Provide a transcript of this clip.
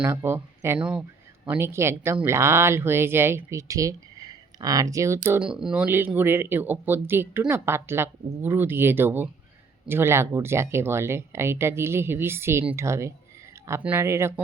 না কেন অনেকে একদম লাল হয়ে যায় পিঠে। আর যেহেতু নলেন গুড়ের ওপর দিয়ে একটু না পাতলা গুঁড়ো দিয়ে দেবো, ঝোলা গুড় যাকে বলে, আর এটা দিলে হেভি সেন্ট হবে। আপনার এরকম।